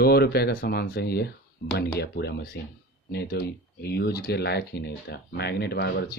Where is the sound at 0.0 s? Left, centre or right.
Left.